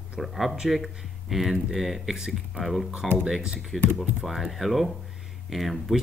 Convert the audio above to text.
for object, and I will call the executable file hello, and